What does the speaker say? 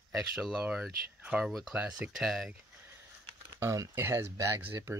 Extra large, Harwood Classic tag. It has back zippers.